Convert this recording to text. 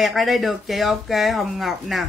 Ở đây được chị, ok Hồng Ngọc nè.